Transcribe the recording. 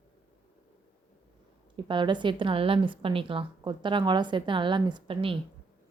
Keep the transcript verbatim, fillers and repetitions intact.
இப்போ அதோட சேர்த்து நல்லா மிக்ஸ் பண்ணிக்கலாம். கொத்தரங்காயோட சேர்த்து நல்லா மிக்ஸ் பண்ணி.